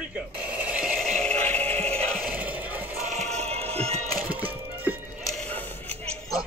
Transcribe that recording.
Rico.